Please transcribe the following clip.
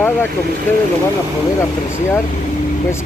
Como ustedes lo van a poder apreciar, pues.